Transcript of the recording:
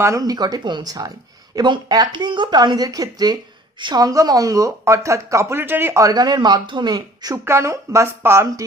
নিকটে পৌঁছায় এবং একলিঙ্গ প্রাণীদের ক্ষেত্রে সঙ্গম অঙ্গ অর্থাৎ কপুলেটরি অর্গানের মাধ্যমে শুক্রাণু বা স্পার্মটি।